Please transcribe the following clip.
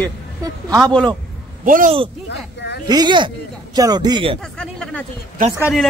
हाँ बोलो बोलो। ठीक है, ठीक है, चलो ठीक है। धसका नहीं लगना चाहिए। धसका नहीं।